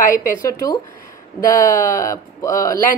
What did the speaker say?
5 peso to the land.